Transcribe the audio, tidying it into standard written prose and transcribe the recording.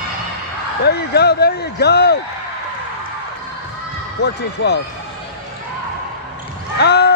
There you go, there you go. 14-12. Oh!